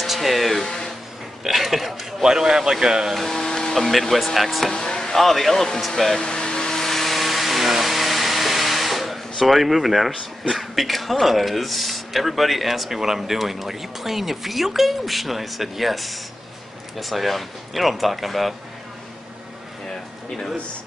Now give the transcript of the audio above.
Two. Why do I have like a Midwest accent? Oh, the elephant's back. Yeah. So why are you moving, Nanners? Because everybody asked me what I'm doing. Like, are you playing the video games? And I said, yes. Yes, I am. You know what I'm talking about. Yeah, he knows.